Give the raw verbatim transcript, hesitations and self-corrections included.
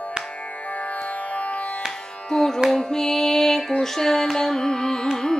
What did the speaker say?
कुरु मे कुशलम्।